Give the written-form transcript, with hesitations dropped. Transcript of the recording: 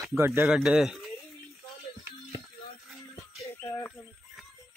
गड्ढे गड्ढे।